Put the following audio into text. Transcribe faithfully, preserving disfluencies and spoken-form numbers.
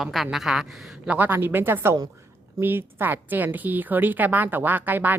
อมกันนะคะ แล้วก็ตอนนี้เบนจะส่งมีแฟลช เจ แอนด์ ที เคอรี่ใกล้บ้านแต่ว่าใกล้บ้าน